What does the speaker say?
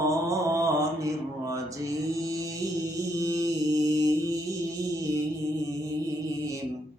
الرجيم.